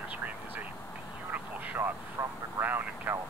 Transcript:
Screen is a beautiful shot from the ground in California.